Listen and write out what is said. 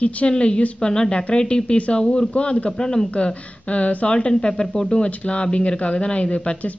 கிச்சனில் யூஸ் பண்ணால் டெக்கரேட்டிவ் பீஸாகவும் இருக்கும். அதுக்கப்புறம் நமக்கு salt and pepper போட்டும் வச்சுக்கலாம் அப்படிங்கிறதுக்காக தான் நான் இது பர்ச்சேஸ்.